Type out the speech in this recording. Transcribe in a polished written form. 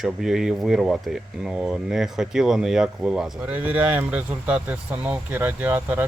Щоб її вирвати, но не хотіло ніяк вилазити. Перевіряємо результати встановки радіатора.